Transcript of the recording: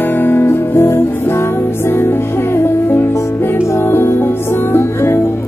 Put flowers in her hair, rainbows on her.